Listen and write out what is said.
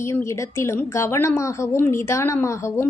இடத்திலும் கவனமாகவும் நிதானமாகவும்.